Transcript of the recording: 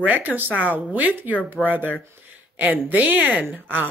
Reconcile with your brother, and then